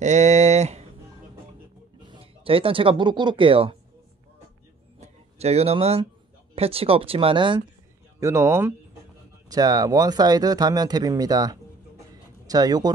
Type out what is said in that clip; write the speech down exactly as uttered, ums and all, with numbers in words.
에... 자, 일단 제가 무릎 꿇을게요. 자, 요 놈은 패치가 없지만은 요놈, 자, one side 단면 탭입니다. 자, 요거.